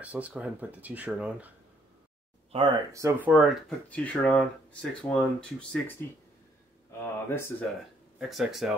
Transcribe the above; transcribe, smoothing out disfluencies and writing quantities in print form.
So let's go ahead and put the t-shirt on. All right, so before I put the t-shirt on, 6'1", 260. This is a XXL.